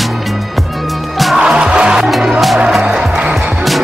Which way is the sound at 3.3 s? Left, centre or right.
Centre.